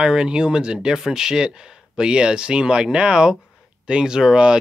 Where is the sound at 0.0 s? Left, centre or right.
Right.